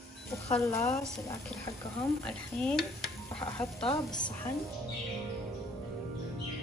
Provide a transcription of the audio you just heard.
وخلص الأكل حقهم. الحين راح أحطه بالصحن.